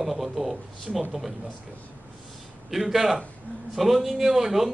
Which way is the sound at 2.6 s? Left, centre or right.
Centre.